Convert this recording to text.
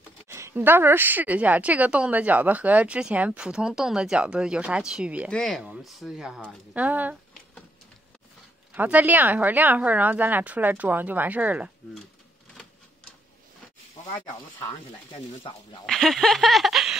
你到时候试一下这个冻的饺子和之前普通冻的饺子有啥区别？对，我们吃一下哈。嗯。好，再晾一会儿，晾一会儿，然后咱俩出来装就完事儿了。嗯。我把饺子藏起来，叫你们找不着。